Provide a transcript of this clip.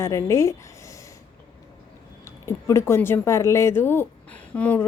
ఇప్పుడు కొంచెం పర్లేదు. 3.